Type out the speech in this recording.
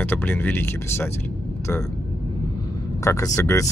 Это, блин, великий писатель. Это, как это говорится,